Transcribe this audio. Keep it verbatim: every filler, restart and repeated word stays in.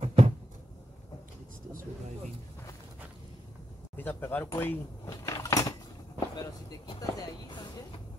It's still surviving. Empieza a pegar, güey. Pero si te quitas de allí también.